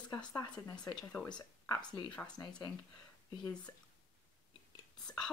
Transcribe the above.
Discuss that in this, which I thought was absolutely fascinating because it's